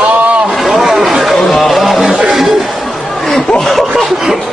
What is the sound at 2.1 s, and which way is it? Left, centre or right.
Music, centre.